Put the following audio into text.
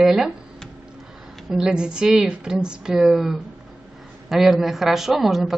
Для детей, в принципе, наверное, хорошо. Можно